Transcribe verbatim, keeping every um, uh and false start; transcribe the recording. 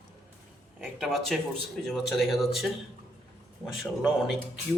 একটা বাচ্চাই ফুটছে, এই যে বাচ্চা দেখা যাচ্ছে, মাশাআল্লাহ অনেক কিউট।